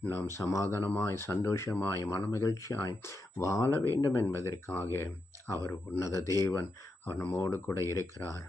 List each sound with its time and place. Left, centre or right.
0.3 s speech: left
6.5 s speech: left